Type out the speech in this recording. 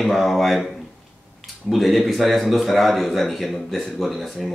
Ima, ovaj, bude lijepih stvari, ja sam dosta radio zadnjih jedno 10 godina sam imao.